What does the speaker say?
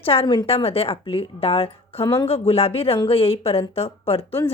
4 मिनिटांमध्ये आपली डाळ खमंग गुलाबी रंग येईपर्यंत परतून.